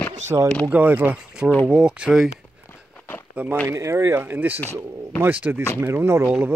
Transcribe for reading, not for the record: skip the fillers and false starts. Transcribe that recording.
So we'll go over for a walk to the main area, and this is most of this metal, not all of